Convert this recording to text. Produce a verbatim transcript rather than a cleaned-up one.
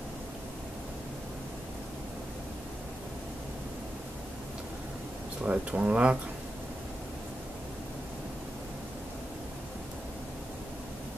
Slide to unlock.